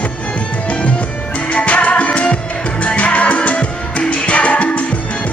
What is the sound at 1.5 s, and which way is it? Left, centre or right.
Music, left.